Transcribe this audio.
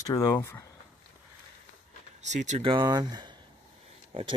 Though, seats are gone. I tell